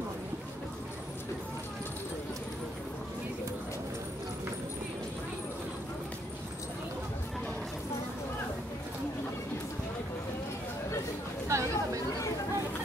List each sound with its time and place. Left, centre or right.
11.4 s chatter: right